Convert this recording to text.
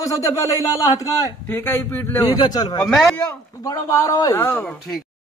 सबसे पहले ही लाला हथ का है। ठीक है, ये पीट ले। ठीक है, चल भाई। और मैं तू बड़ो बाहर हो। चलो ठीक।